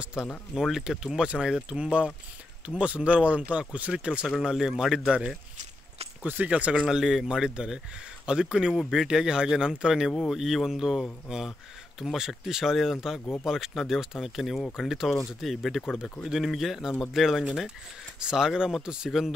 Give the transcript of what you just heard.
ದೇವಸ್ಥಾನ ನೋಡಲಿಕ್ಕೆ ತುಂಬ ಚೆನ್ನಾಗಿದೆ. ತುಂಬ ತುಂಬ ಸುಂದರವಾದಂಥ ಕುಸುರಿ ಕೆಲಸಗಳನ್ನಲ್ಲಿ ಮಾಡಿದ್ದಾರೆ. ಅದಕ್ಕೂ ನೀವು ಭೇಟಿಯಾಗಿ ಹಾಗೆ ನಂತರ ನೀವು ಈ ಒಂದು ತುಂಬ ಶಕ್ತಿಶಾಲಿಯಾದಂಥ ಗೋಪಾಲಕೃಷ್ಣ ದೇವಸ್ಥಾನಕ್ಕೆ ನೀವು ಖಂಡಿತವಾಗ್ಲೂ ಒಂದು ಸತಿ ಭೇಟಿ ಕೊಡಬೇಕು. ಇದು ನಿಮಗೆ ನಾನು ಮೊದಲೇ ಹೇಳ್ದಂಗೆ ಸಾಗರ ಮತ್ತು ಸಿಗಂದೂರು.